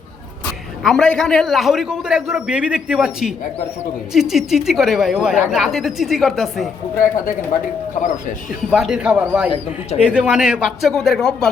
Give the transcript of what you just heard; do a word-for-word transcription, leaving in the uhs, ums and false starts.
আমরা এখানে লাহোরি কবুতর একজোড়া বেবি দেখতে পাচ্ছি। একবার ছোট বেবি। চিচি চিচি করে ভাই, ও ভাই, আপনার হাতে তো চিচি করতেছে। টুকরা একা দেখেন, বাটির খাবারও শেষ। বাটির খাবার ভাই। একদম পিচ্চা। এই যে মানে বাচ্চা কবুতর একটা অভ্যাস।